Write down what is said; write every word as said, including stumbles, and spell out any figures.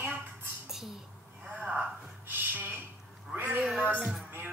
Milk tea. Tea. Yeah, she really loves milk.